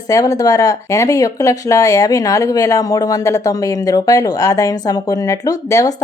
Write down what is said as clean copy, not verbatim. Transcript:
సేవల ద్వారా 81,54,398 రూపాయలు ఆదాయం సమకూరినట్లు దేవస్థానం.